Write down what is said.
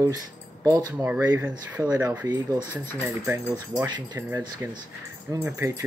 Baltimore Ravens, Philadelphia Eagles, Cincinnati Bengals, Washington Redskins, New England Patriots.